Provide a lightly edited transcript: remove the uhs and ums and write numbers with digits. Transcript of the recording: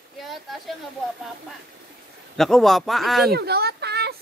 Ya, tasnya nggak bawa apa-apa. Lah kok bawa apaan? Ini juga bawa tas.